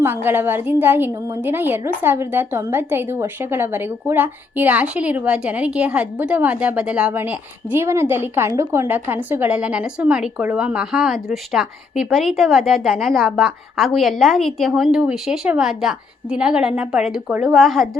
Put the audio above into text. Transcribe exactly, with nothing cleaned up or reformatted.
ಮಂಗಳವಾರದಿಂದ ಇನ್ನು ಮುಂದಿನ ಎರಡು ಸಾವಿರದ ತೊಂಬತ್ತೈದು ವರ್ಷಗಳವರೆಗೂ ಕೂಡ ಈ ರಾಶಿಯಲ್ಲಿರುವ ಜನರಿಗೆ ಅದ್ಭುತವಾದ ಬದಲಾವಣೆ, ಜೀವನದಲ್ಲಿ ಕಂಡುಕೊಂಡ ಕನಸುಗಳೆಲ್ಲ ನನಸು ಮಾಡಿಕೊಳ್ಳುವ ಮಹಾ ಅದೃಷ್ಟ, ವಿಪರೀತವಾದ ಧನಲಾಭ ಹಾಗೂ ಎಲ್ಲ ರೀತಿಯ ಒಂದು ವಿಶೇಷವಾದ ದಿನಗಳನ್ನು ಪಡೆದುಕೊಳ್ಳುವ ಅದೃಷ್ಟ.